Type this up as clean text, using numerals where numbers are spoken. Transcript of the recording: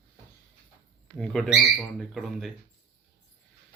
ఇంకోటి ఏమో చూడండి ఇక్కడ ఉంది.